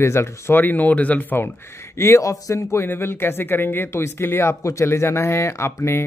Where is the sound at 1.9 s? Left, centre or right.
Left.